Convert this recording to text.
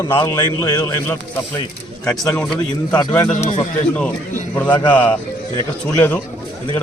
నాలుగు లైన్లో ఏదో లైన్లో సప్లై ఖచ్చితంగా ఉంటుంది. ఇంత అడ్వాంటేజ్ ఉన్న సబ్స్టేషన్ ఇప్పుడు దాకా నేను ఎక్కడ చూడలేదు. ఎందుకంటే.